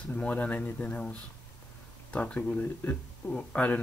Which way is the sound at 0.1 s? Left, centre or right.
Left.